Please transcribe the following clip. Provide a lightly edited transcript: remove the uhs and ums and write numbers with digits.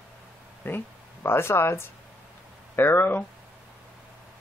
See? By the sides. Arrow.